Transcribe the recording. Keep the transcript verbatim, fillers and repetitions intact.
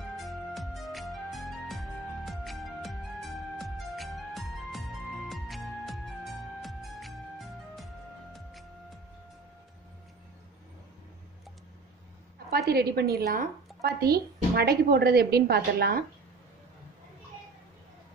Chapati ready பண்ணிடலாம். சப்பாத்தி மடக்கி போடுறது எப்படின்னு பார்த்துடலாம்.